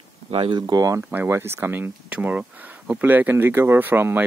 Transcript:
Life will go on. My wife is coming tomorrow. Hopefully I can recover from my